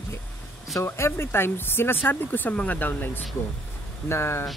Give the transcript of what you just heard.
So, every time, sinasabi ko sa mga downlines ko na